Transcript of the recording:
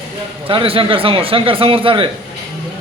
चाल रे शंकर समोर, शंकर समोर चाल रे.